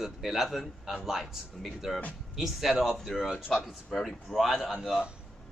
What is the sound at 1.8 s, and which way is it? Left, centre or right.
A man's voice, centre.